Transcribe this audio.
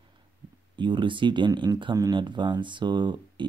You received an income in advance, so